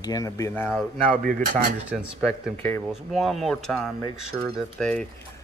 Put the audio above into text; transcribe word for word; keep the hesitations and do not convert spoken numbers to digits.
Again, it'd be now, now would be a good time just to inspect them cables one more time, make sure that they